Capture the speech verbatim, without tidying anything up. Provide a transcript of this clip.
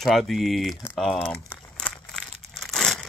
Tried the um,